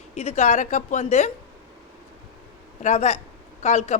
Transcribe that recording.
இதுக்கு அரை கப் வந்து ரவை, கால் கப்.